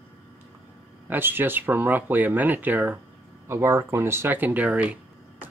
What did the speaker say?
That's just from roughly a minute there of arc on the secondary.